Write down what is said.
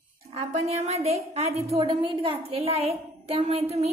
आपण यामध्ये आधी थोडं मीठ घातलेलं आहे, त्यामुळे तुम्ही.